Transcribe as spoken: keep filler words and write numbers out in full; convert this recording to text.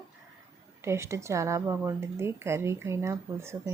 Taste చాలా బాగుంటుంది. కర్రీకైనా పులుసుకైనా.